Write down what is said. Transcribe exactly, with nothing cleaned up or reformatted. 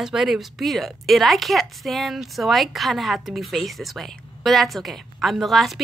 My name is Peanut, and I can't stand, so I kinda have to be faced this way. But that's okay. I'm the last.